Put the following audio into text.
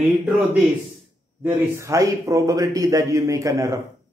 Redraw this, there is high probability that you make an error.